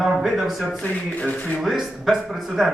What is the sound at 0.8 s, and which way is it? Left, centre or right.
Speech, left.